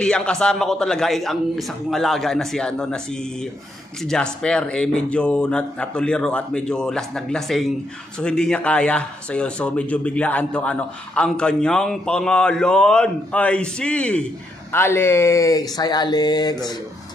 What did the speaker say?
Ang kasama ko talaga ay ang isa kong alaga na si Jasper, eh medyo natuliro at medyo naglasing. So hindi niya kaya. So yun, so medyo biglaan tong ano, ang kanyang pangalan ay si Alex. Hi, Alex. Hello, hello.